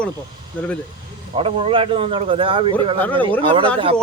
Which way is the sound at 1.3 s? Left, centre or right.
Right.